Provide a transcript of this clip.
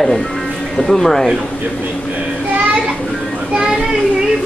Item, the boomerang. They don't give me cash. Dad,